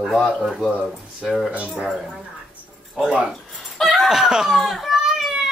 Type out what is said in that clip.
A lot of love, Sarah and Brian. Hold on.